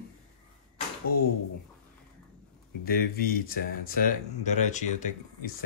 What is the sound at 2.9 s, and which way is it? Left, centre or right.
Speech, left.